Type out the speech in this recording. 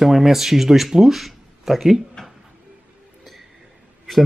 É um MSX2 Plus, está aqui. Portanto,